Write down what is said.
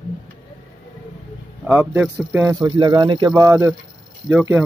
आप देख सकते हैं स्विच लगाने के बाद जो कि।